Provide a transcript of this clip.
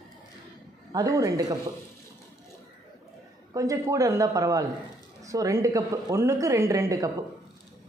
அதுவும் 2 கப்பு. கொஞ்சம் கூட இருந்தால் பரவாயில்ல. ஸோ 2 கப்பு, 1க்கு 2 2 கப்பு.